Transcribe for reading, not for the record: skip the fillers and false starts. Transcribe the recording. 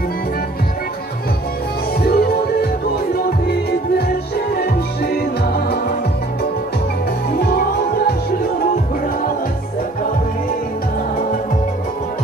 Всюди буйно квітне черемшина, мов до шлюбу вбралася калина.